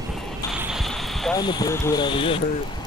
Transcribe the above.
Guy on the bridge or whatever, you're hurt.